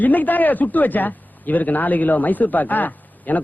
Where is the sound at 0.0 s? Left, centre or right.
Left.